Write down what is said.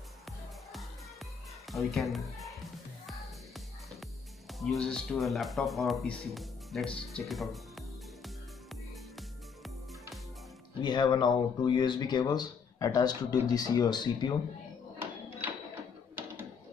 Or you can use this to a laptop or a PC. Let's check it out. We have now two USB cables attached to the CPU.